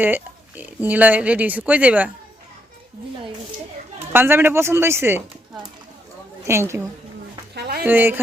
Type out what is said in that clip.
Niloy ready হয়েছে, কই যাইবা? পাঞ্জাবিটা পছন্দ হয়েছে? Thank you. তো।